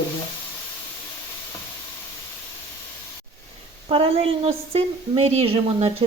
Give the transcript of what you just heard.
Паралельно з цим ми ріжемо на